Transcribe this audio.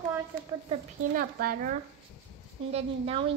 Going to put the peanut butter, and then now we